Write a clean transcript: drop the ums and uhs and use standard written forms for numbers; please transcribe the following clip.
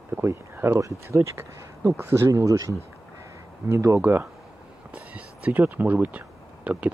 Такой хороший цветочек. Ну, к сожалению, уже очень недолго цветет, может быть, так где-то.